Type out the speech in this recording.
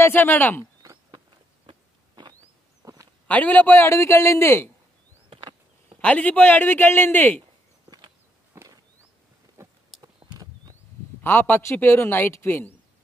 చేసా మేడం. అడవిలో పోయి అడవికి వెళ్ళింది, అలిసిపోయి అడవికి వెళ్ళింది. ఆ పక్షి పేరు నైట్ క్వీన్.